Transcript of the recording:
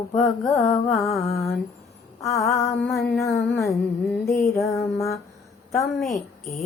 ભગવાન આ મન મંદિરમાં. તમે.